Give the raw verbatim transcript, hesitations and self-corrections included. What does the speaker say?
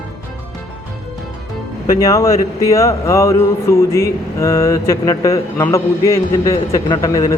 ഇപ്പം ഞാൻ വരുത്തിയ ആ ഒരു സൂചി ചെക്ക്നട്ട് നമ്മുടെ പുതിയ എഞ്ചിന്റെ ചെക്ക്നട്ട് തന്നെ ഇതിന്.